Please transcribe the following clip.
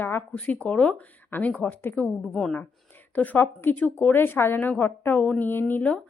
যা খুশি করো, আমি ঘর থেকে উঠবো না। তো সব কিছু করে সাজানো ঘরটা ও নিয়ে নিল।